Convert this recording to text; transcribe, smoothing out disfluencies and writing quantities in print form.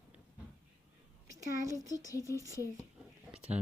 Bir tane de kedi çizdim. Bir tane.